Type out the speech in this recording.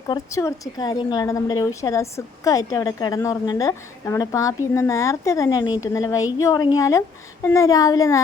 കുറച്ച് കുറച്ച് കാര്യങ്ങളാണ്. നമ്മുടെ രോഷി അതാ സുഖമായിട്ട് അവിടെ കിടന്നുറങ്ങുന്നുണ്ട്. നമ്മുടെ പാപ്പി ഇന്ന് നേരത്തെ തന്നെ എണീറ്റു. ഇന്നലെ വൈകി ഉറങ്ങിയാലും ഇന്ന് രാവിലെ.